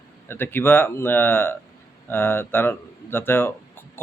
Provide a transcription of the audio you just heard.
এটা কিবা তার যাতে।